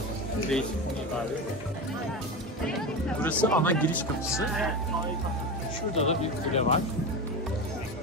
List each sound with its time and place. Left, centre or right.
3.2 s speech: centre
5.9 s speech: centre